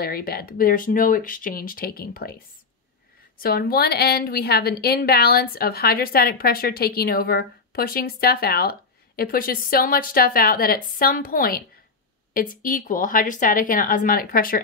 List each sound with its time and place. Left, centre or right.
0.0 s a woman's voice: left